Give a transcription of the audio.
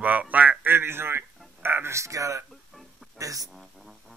About that anything. I just gotta. It's.